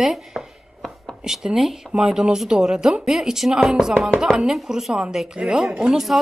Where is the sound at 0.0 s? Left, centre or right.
Centre.